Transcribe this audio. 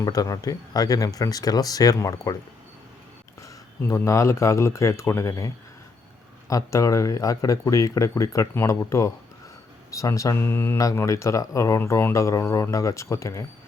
Button ಒತ್ತಿ, ಹಾಗೆ ನಿಮ್ಮ ಫ್ರೆಂಡ್ಸ್ಗೆಲ್ಲ ಶೇರ್ ಮಾಡ್ಕೊಳ್ಳಿ. ಒಂದು 4 ಹಾಗಲಕಾಯಿ ಎತ್ಕೊಂಡಿದ್ದೀನಿ. ಆ ಕಡೆ ಕುಡಿ ಈ ಕಡೆ ಕುಡಿ ಕಟ್ ಮಾಡಿಬಿಟ್ಟು ಸಣ್ಣ ಸಣ್ಣಾಗಿ ನೋಡಿ ಈ ಥರ ರೌಂಡ್ ರೌಂಡಾಗಿ ರೌಂಡ್ ರೌಂಡಾಗಿ ಹಚ್ಕೋತೀನಿ.